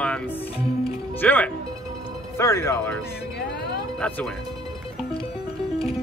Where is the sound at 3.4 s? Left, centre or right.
Left.